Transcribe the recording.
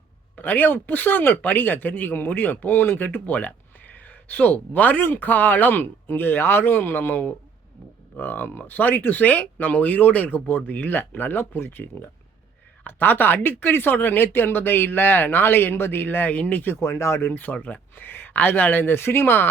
நிறைய புஸ்தகங்கள் படிங்க, தெரிஞ்சிக்க முடியும். இப்போ ஒன்றும் கெட்டு போகல. ஸோ வருங்காலம் இங்கே யாரும் நம்ம, sorry to say, நம்ம உயிரோடு இருக்க போகிறது இல்லை. நல்லா புரிஞ்சுக்குங்க. தாத்தா அடிக்கடி சொல்கிறேன், நேற்று என்பதே இல்லை, நாளை என்பது இல்லை, இன்றைக்கி கொண்டாடுன்னு சொல்கிறேன். அதனால் இந்த சினிமா.